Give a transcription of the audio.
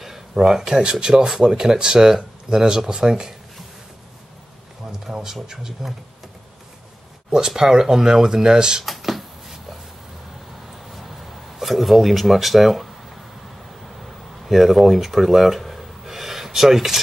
Right, okay, switch it off. Let me connect the NES up, I think. Find the power switch, where's it gone? Let's power it on now with the NES. I think the volume's maxed out. Yeah, the volume's pretty loud. So you can